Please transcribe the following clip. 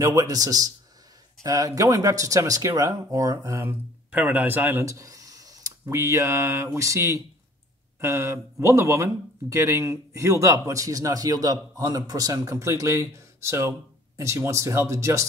No witnesses. Going back to Themiscyra, or Paradise Island, we see Wonder Woman getting healed up, but she's not healed up 100% completely. So, and she wants to help the